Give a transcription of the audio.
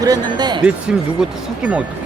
그랬는데 내 짐 누구 섞이면 어떡해?